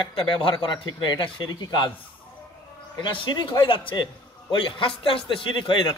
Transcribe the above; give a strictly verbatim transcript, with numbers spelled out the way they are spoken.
একটা ব্যবহার করা ঠিক নয়, এটা শিরকি কাজ, এটা শিরিক হয়ে যাচ্ছে, ওই হাসতে হাসতে শিরিক হয়ে যাচ্ছে।